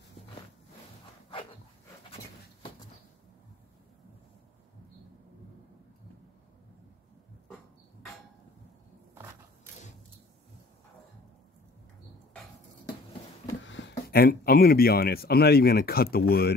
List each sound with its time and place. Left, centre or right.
13.6 s speech: left